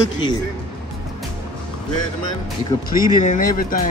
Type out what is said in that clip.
Look here. You had the money? It completed and everything.